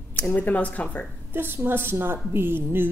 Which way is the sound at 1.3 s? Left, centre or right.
Right.